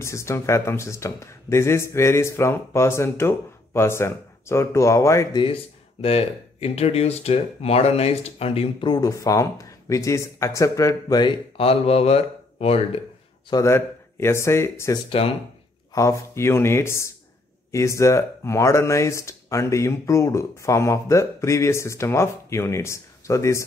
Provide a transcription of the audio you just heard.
System, Fathom system. This is varies from person to person. So to avoid this, they introduced modernized and improved form which is accepted by all over world. So that SI system of units is the modernized and improved form of the previous system of units. So this